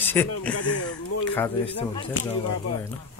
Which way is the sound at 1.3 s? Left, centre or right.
Centre.